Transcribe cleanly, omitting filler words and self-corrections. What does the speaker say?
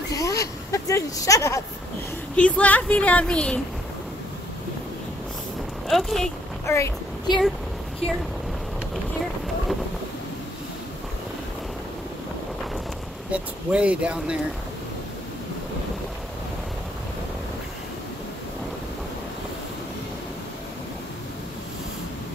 Shut up. He's laughing at me. Okay. All right. Here, here, here. It's way down there.